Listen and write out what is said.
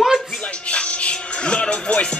What? We like shh, shh, not a voice.